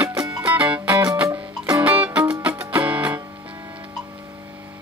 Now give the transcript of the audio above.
(no speech)